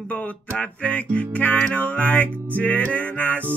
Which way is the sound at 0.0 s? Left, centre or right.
Left.